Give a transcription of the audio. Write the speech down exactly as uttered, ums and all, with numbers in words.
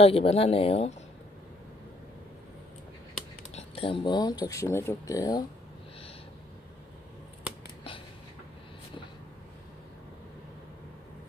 하기만 하네요. 한번 적심해 줄게요.